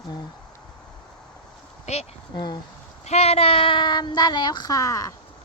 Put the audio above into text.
เป๊ะ แท้ดามได้แล้วค่ะ